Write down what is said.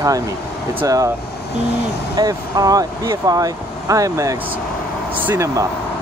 Behind me, it's a BFI IMAX cinema.